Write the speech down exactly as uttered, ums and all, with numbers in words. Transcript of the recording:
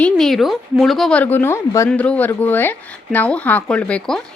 ಈ ನೀರು ಮುಳುಗೋವರೆಗೂ ಬಂದ್ರವರೆಗೂ ನಾವು ಹಾಕ್ಕೊಳ್ಬೇಕು.